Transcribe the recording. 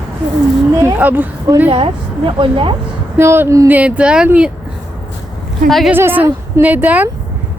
Ne Abu, oler? Ne oler? Ne o neden? Arkadaşlar neden?